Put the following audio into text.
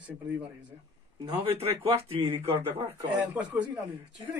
Sempre di Varese. 9 3 quarti mi ricorda qualcosa. Qualcosina lì. Ci credi?